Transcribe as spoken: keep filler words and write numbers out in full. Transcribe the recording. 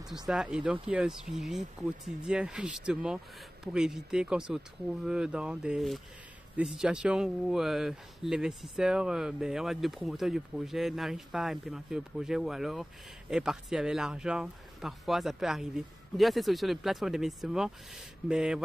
Tout ça. Et donc, il y a un suivi quotidien justement pour éviter qu'on se retrouve dans des, des situations où euh, l'investisseur, euh, ben, on va dire le promoteur du projet n'arrive pas à implémenter le projet ou alors est parti avec l'argent. Parfois, ça peut arriver. D'ailleurs, cette solution de plateforme d'investissement, mais